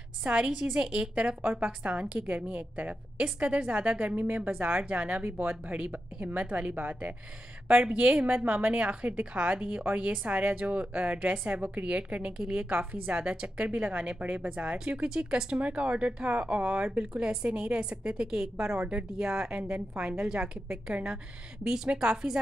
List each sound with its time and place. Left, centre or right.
0.2 s a woman's voice: centre
1.4 s a woman's voice: right; by 22.4 s centre